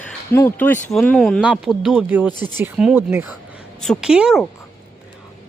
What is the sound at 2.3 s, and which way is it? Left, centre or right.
Speech, centre.